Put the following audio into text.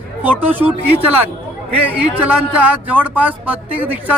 Photoshoot E चलान, हे E चलानचा आज जवळपास प्रत्येक रिक्षा.